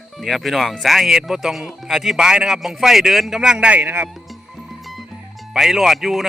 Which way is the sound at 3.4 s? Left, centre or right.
Centre.